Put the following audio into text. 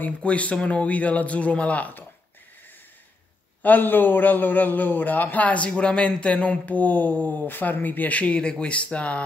In questo mio nuovo video all'Azzurro Malato. Allora, ma sicuramente non può farmi piacere questa.